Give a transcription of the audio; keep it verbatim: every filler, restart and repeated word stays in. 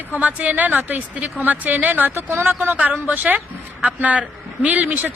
ক্ষমা চেয়ে নেয়, নয়তো স্ত্রী ক্ষমা চেয়ে নেয়, নয়তো কোনো না কোনো কারণ বসে আপনার মিল মিশে।